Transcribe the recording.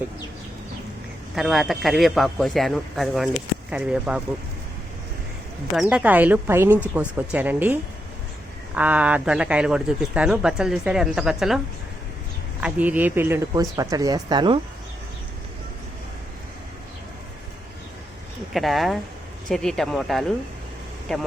తర్వాత కరివేపాకు కోసాను, అదిగోండి కరివేపాకు. దొండకాయలు పైనుంచి కోసుకొచ్చానండి. ఆ దొండకాయలు కూడా చూపిస్తాను. బచ్చలు చూసారు ఎంత బచ్చలు, అది రేపు ఎల్లుండి కోసి పచ్చడి చేస్తాను. ఇక్కడ చెర్రీ టమోటాలు.